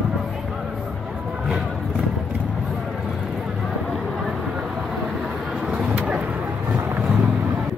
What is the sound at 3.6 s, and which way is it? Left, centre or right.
Vehicle, centre.